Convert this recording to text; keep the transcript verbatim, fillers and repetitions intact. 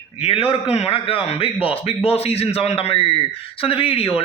எல்லோருக்கும் வணக்கம். Bigg Boss Bigg Boss season seven Tamil. So இந்த வீடியோ.